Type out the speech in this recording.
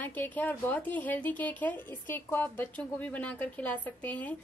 Cake है और बहुत ही हेल्दी केक है। इस केक को आप बच्चों को भी बनाकर खिला सकते हैं।